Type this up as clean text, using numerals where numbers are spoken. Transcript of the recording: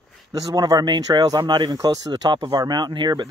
This is one of our main trails. I'm not even close to the top of our mountain here, but